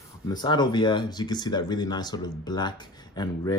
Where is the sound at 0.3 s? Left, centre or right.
Centre.